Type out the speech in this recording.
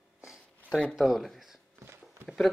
30 dólares. Espero.